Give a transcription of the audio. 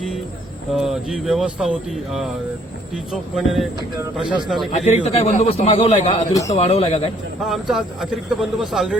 जी व्यवस्था होती ती चोखपणे प्रशासनाने केलेली होती. अतिरिक्त काय बंदोबस्त मागवलाय का? अतिरिक्त वाढवलाय का काय? हा, आमचा अतिरिक्त बंदोबस्त ऑलरेडी.